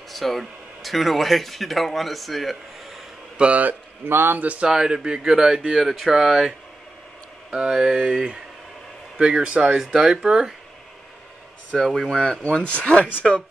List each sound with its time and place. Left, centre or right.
0.1 s speech: centre
3.3 s speech: right
3.6 s a man's voice: right
4.4 s speech: right
4.6 s speech: centre
7.5 s speech: centre
11.8 s speech: centre